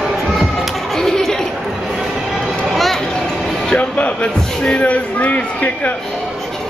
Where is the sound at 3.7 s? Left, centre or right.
Left.